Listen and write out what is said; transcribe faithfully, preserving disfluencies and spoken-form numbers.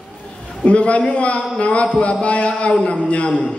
Umevamiwa na watu wabaya au na mnyama.